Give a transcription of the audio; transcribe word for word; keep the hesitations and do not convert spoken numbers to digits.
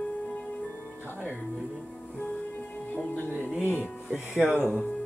Tired, baby. Holding it in. Sure.